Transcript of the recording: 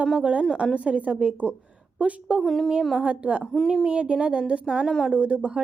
ಕ್ರಮಗಳನ್ನು ಅನುಸರಿಸಬೇಕು. ಪುಷ್ಪ ಹುಣ್ಣಿಮೆಯ ಮಹತ್ವ. ಹುಣ್ಣಿಮೆಯ ದಿನದಂದು ಸ್ನಾನ ಮಾಡುವುದು ಬಹಳ.